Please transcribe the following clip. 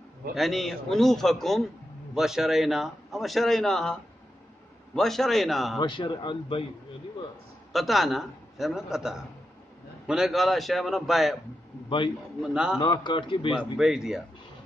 यानी उनूफकुम वशरैना वशरैनाहा वशरैनाहा वशर अल बै यानी कताना कता। उन्हें कहा शय मना बाय ना नाक काट के बेच दिया।